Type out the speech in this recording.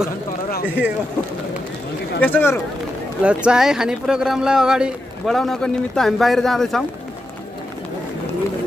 यसो गरौँ। ल चाय खाने प्रोग्रामलाई अगाडि बढाउनको निमित्त हामी बाहिर जाँदैछौँ।